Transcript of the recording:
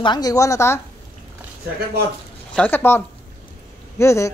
Bản gì quên rồi ta? Sợi carbon. Sợi carbon. Ghê thiệt.